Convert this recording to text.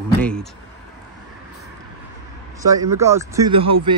Need. So in regards to the whole vehicle,